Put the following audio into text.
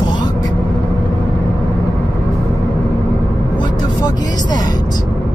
Fuck? What the fuck is that?